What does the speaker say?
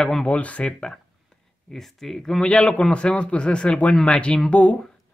Dragon Ball Z. Como ya lo conocemos, pues es el buen Majin Buu.